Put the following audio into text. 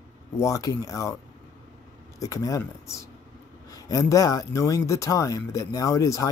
walking out the commandments. And that, knowing the time, that now it is high